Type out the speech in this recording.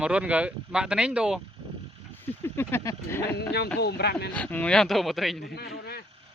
มารุ่นก็มาตะเน่งดู ยอมทุ่มรักนั่น ยังโทรมาตริง.